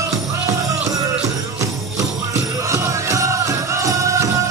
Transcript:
(no speech)